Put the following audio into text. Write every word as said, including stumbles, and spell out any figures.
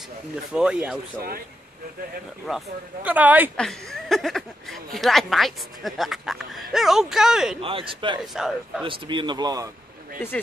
In the forty household. Rough. Good eye. Good night, mate. They're all going. I expect It's over. this to be in the vlog. This is.